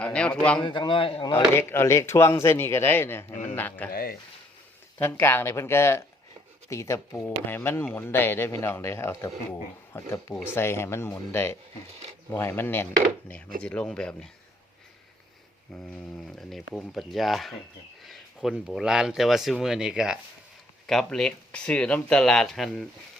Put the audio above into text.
เอาแนวทวง จังน้อยจังน้อย เอาเหล็กทวงใส่นี่ก็ได้เนี่ยให้มันหนักอะ ได้ ทั้งกลางนี่เพิ่นก็ตีตะปูให้มันหมุนได้เด้อพี่น้องเด้อเอาตะปูใส่ให้มันหมุนได้บ่ให้มันแน่นเนี่ยมันสิลงแบบนี้ อันนี้ภูมิปัญญา คนโบราณแต่ว่าซุมื้อนี้ก็กับเหล็กซื้อนำตลาดหั่น